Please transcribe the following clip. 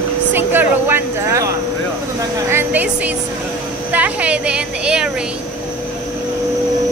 Singer Rwanda. And this is the head and earring.